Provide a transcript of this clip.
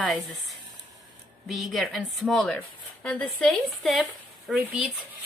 Sizes, bigger and smaller. And the same step repeats.